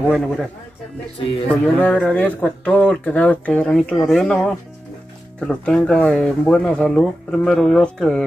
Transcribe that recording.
Bueno, gracias. Sí, pues yo le agradezco a todo el que da este granito de arena, ¿va? Que lo tenga en buena salud. Primero Dios que